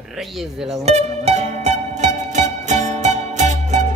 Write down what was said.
Reyes de la Bomba.